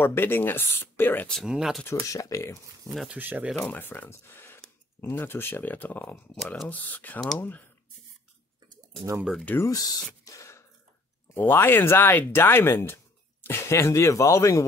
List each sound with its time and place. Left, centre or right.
0.0 s speech: left
1.5 s speech: centre
1.9 s speech: left
3.2 s speech: right
3.6 s speech: left
6.3 s speech: centre
6.7 s speech: left
9.6 s speech: left
10.2 s a sound: left
11.3 s speech: left